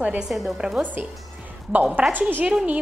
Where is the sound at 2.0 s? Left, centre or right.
Right.